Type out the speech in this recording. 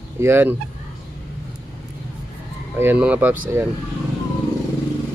Ayan. Ayan mga paps, ayan.